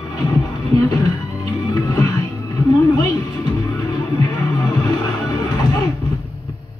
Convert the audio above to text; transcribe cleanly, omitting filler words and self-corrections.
Never. Bye. Come on, wait!